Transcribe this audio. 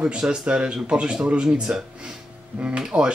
Przester, żeby poczuć tą różnicę. O,